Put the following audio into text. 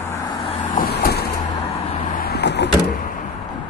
(no speech)